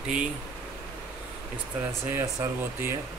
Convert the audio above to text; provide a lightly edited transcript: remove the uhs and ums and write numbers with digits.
T इस तरह से सर्व होती है।